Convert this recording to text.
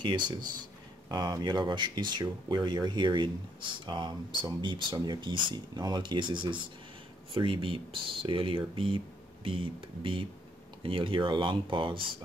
Cases, you'll have an issue where you're hearing some beeps from your PC. Normal cases is 3 beeps. So you'll hear beep, beep, beep, and you'll hear a long pause.